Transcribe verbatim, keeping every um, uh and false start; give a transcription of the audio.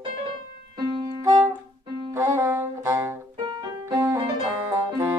(no speech)